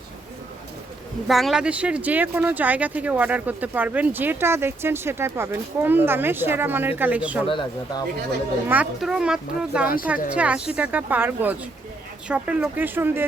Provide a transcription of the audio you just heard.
বাংলাদেশের যে কোনো জায়গা থেকে অর্ডার করতে পারবেন, যেটা দেখছেন সেটাই পাবেন, কম দামে সেরা মানের কালেকশন। বলা লাগবে তা আপু বলে দেয়। মাত্র মাত্র দাম থাকছে 80 টাকা পার গজ। শপের লোকেশন দিয়ে।